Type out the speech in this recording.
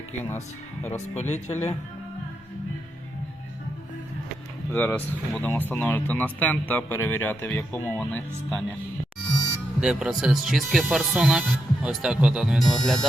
Такі у нас розпилителі. Зараз будемо встановлювати на стенд та перевіряти, в якому вони стані. Де процес чистки форсунок. Ось так от він виглядає.